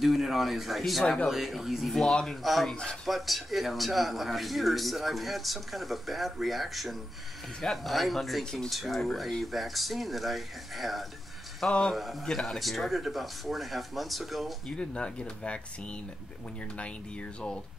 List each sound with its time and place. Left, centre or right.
0.0 s a man's voice: centre
1.0 s speech: centre
1.3 s a man's voice: centre
2.0 s speech: centre
2.7 s speech: centre
3.1 s a man's voice: centre
14.7 s speech: centre